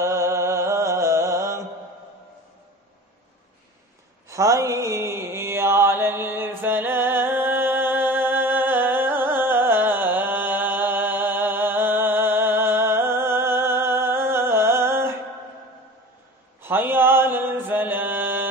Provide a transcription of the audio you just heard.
حي على الفلاح، حي على الفلاح.